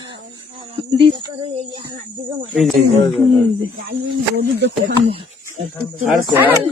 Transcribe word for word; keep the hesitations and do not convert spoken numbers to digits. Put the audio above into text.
এই যে, এই যে। আর কই, আর?